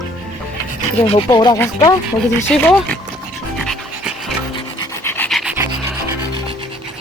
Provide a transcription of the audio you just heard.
그래, 오빠 오라고 할까? 여기서 쉬고.